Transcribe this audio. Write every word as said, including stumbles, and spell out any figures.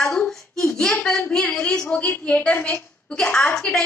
दूं कि ये फिल्म भी रिलीज होगी थिएटर में, क्योंकि आज के टाइम।